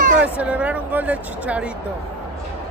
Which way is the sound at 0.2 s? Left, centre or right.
Centre.